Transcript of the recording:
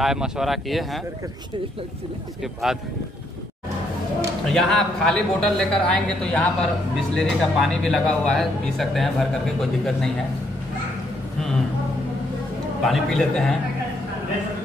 राय मशवरा किए हैं। उसके बाद यहाँ आप खाली बोतल लेकर आएंगे तो यहाँ पर बिस्लेरी का पानी भी लगा हुआ है, पी सकते हैं भर करके, कोई दिक्कत नहीं है। पानी पी लेते हैं।